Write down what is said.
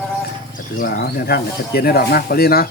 ก็ถือว่าเอาแนวทางก็ชัดเจนในดอกนะพอลี่เนาะ